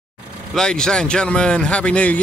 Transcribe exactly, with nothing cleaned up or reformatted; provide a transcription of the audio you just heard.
Ladies and gentlemen, Happy New Year.